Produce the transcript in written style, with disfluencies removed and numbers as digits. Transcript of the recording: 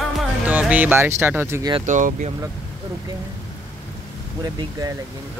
तो अभी बारिश स्टार्ट हो चुकी है, तो अभी हम लोग रुके हैं, पूरे भीग गए लेकिन।